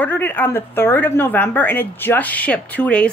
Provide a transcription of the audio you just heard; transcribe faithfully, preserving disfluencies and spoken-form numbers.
Ordered it on the third of November and it just shipped two days.